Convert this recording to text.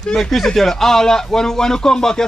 Mek Chrissy tell yuh, all a, when yuh come back, yuh